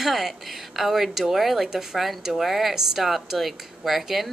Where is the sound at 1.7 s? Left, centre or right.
Centre.